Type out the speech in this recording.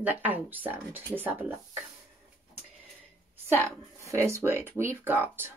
The ow sound. Let's have a look. So, first word we've got.